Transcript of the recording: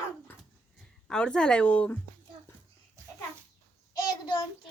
Out झालाय ओम. एक, दोन.